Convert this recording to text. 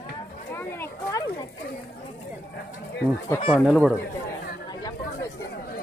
పట్టుకోండి, నిలబడు.